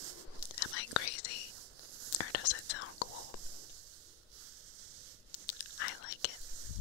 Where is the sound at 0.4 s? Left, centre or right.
Left.